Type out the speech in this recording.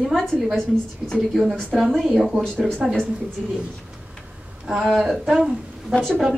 Предпринимателей в 85 регионах страны и около 400 местных отделений. Там вообще проблема.